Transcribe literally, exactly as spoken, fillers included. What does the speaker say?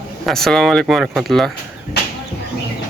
আসসালামু আলাইকুম রহমতুল্লাহ।